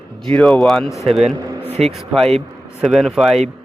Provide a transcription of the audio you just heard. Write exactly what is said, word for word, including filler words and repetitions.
Zero one seven six five seven five.